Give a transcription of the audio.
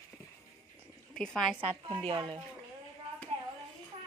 พี่ฝ้ายซัดคนเดียวเลย รอแป๋วเลยพี่ฝ้า